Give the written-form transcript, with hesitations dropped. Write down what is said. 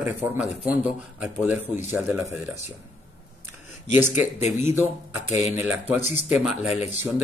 Reforma de fondo al Poder Judicial de la Federación. Y es que debido a que en el actual sistema la elección de